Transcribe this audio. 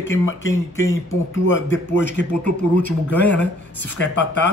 Quem pontua depois, quem pontua por último ganha, né? Se ficar empatado.